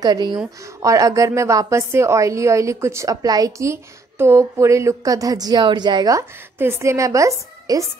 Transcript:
कर रही हूँ। और अगर मैं वापस से ऑयली ऑयली कुछ अप्लाई की तो पूरे लुक का धज्जिया उड़ जाएगा, तो इसलिए मैं बस इस।